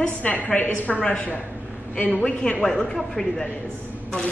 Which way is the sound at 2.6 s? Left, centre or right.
Centre.